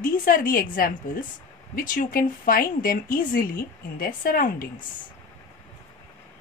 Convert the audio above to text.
These are the examples which you can find them easily in their surroundings.